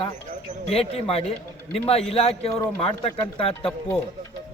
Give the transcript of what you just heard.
ಭೇಟಿ ಮಾಡಿ ನಿಮ್ಮ ಇಲಾಖೆಯವರು ಮಾಡ್ತಕ್ಕಂಥ ತಪ್ಪು.